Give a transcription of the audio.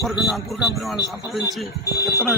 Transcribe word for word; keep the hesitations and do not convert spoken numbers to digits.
పూర్వకంగా అంకుర్ కంపెనీ వాళ్ళని సంప్రదించి విత్తనం.